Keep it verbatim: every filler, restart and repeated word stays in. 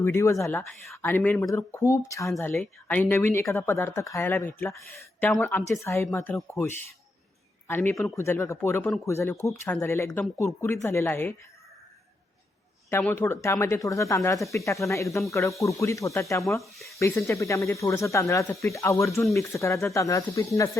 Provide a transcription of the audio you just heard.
Video झाला आणि main म्हणजे तर खूप छान झाले आणि नवीन एखादा पदार्थ खायला भेटला, त्यामुळे आमचे साहेब मात्र खुश आणि मी पण खुश झाले बघा, पोरं पण खुश झाले. खूप छान झालेलं आहे, एकदम कुरकुरीत झालेलं आहे. त्यामुळे थोडं त्यामध्ये थोडंसं तांदळाचं पीठ टाकलं ना, एकदम कडक कुरकुरीत होतात. त्यामुळं बेसनच्या पिठामध्ये थोडंसं तांदळाचं पीठ आवर्जून मिक्स करा. जर तांदळाचं पीठ नसेल.